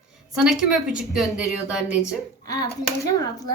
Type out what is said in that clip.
Sana kim öpücük gönderiyordu anneciğim? Abilerim abla.